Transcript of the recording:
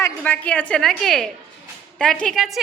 বাকি আছে নাকি? তা ঠিক আছে।